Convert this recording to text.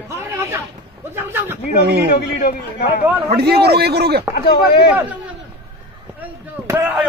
Lead होगी, lead होगी, lead होगी। हट जी, एक और हो गया, एक और हो गया। अच्छा।